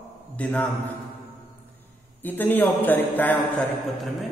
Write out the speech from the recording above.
दिनांक। इतनी औपचारिकताएं औपचारिक पत्र में।